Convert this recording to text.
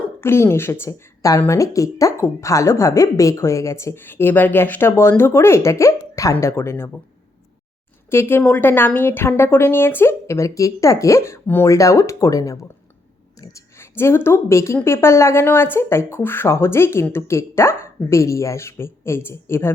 Clean এসেছে, তার মানে কেকটা খুব ভালোভাবে বেক হয়ে গেছে। এবার গ্যাসটা বন্ধ করে এটাকে ঠান্ডা করে নেব। কেকের মোলটা নামিয়ে ঠান্ডা করে নিয়েছি। এবার কেকটাকে মোল্ড আউট করে নেব। যেহেতু বেকিং পেপার লাগানো আছে, তাই খুব সহজেই কিন্তু কেকটা বেরিয়ে আসবে। এই যে এভাবে।